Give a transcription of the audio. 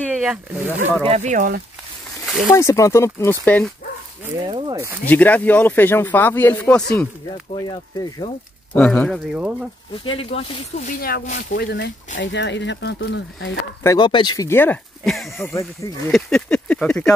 De graviola. Ué, você plantou nos pés de graviola, o feijão fava e ele ficou assim. Já colhe feijão, colhe graviola. Porque ele gosta de subir, né, alguma coisa, né? Aí ele já plantou no... Aí... Tá igual o pé de figueira? É o pé de figueira. Pra ficar